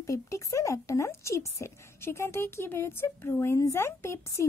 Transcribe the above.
Peptic sell, একটা নাম chip sell. সেখান থেকে কি বেরোচ্ছে? প্রোএনজাইম পেপসিন।